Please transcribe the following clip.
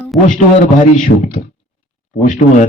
पोस्टवर भारी शोभत, पोस्टवर.